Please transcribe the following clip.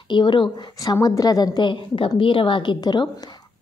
ಇವರು ಸಮುದ್ರದಂತೆ ಗಂಭೀರವಾಗಿದ್ದರು.